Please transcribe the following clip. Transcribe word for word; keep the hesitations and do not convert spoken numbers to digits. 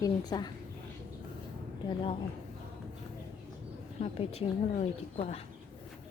กินซะ เดี๋ยวเรา เอาไปทิ้งเลยดีกว่า